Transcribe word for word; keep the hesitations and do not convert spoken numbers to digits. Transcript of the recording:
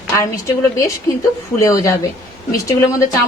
আর মিষ্টিগুলো বেশ কিন্তু ফুলেও যাবে। মিষ্টিগুলোর মধ্যে।